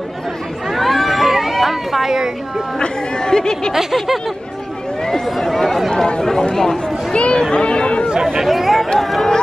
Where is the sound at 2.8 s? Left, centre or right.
Centre.